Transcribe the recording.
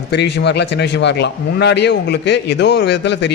பெரிய விஷயமா இருக்கலாம், சின்ன விஷயமா இருக்கலாம், முன்னாடியே உங்களுக்கு ஏதோ ஒரு விதத்தில் தெரிய.